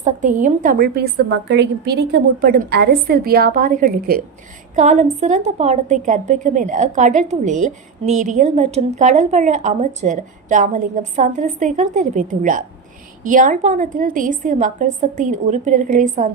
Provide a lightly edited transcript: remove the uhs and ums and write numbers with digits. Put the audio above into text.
சக்தியையும் தமிழ் பேசும் மக்களையும் பிரிக்க முற்படும் அரசியல் வியாபாரிகளுக்கு காலம் சிறந்த பாடத்தை கற்பிக்கும் என கடல் தொழில், நீரியல் மற்றும் கடல்வள அமைச்சர் ராமலிங்கம் சந்திரசேகர் தெரிவித்துள்ளார். யாழ்ப்பாணத்தில் தேசிய மக்கள் சக்தியின் உறுப்பினர்களை